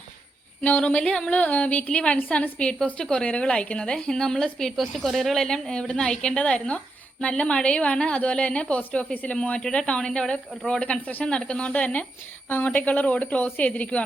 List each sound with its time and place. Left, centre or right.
0.6 s a woman's voice: left
1.3 s a woman's voice: left
11.0 s a woman's voice: left
11.3 s a woman's voice: centre
12.5 s a woman's voice: left